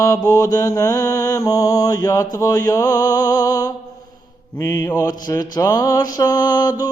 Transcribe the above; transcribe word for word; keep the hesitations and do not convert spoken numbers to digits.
Буде не моя твоя, мій Отче, чаша.